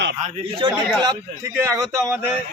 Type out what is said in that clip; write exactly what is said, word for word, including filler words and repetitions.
Ishwardi club থেকে আগত আমাদের।